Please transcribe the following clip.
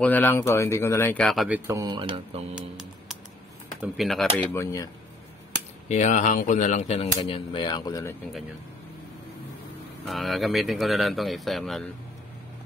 Ko na lang to, hindi ko na lang ikakabit tong ano, tong pinaka-ribbon niya. Ihahang ko na lang siya ng ganyan, bayaan ko na lang siya ng ganyan. Gagamitin ko na lang tong external.